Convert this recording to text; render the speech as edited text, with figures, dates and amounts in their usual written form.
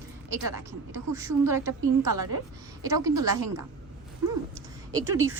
এটা দেখেন, এটা খুব সুন্দর একটা পিঙ্ক কালারের, এটাও কিন্তু লেহেঙ্গা। একটু।